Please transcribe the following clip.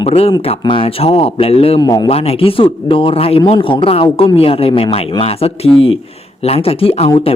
เริ่มกลับมาชอบและเริ่มมองว่าในที่สุดโดราเอมอนของเราก็มีอะไรใหม่ ๆ มาสักที หลังจากที่เอาแต่